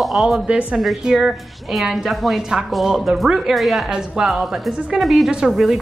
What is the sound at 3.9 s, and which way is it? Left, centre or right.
A woman's voice, centre.